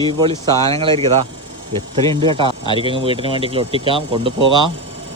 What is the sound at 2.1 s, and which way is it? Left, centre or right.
Speech, centre.